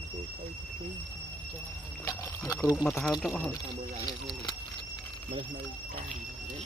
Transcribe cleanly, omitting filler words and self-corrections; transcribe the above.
គ្រូកមកទៅហើមចឹងអស់ មនុស្សនៅកាង។